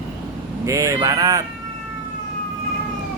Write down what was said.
Okay, banat.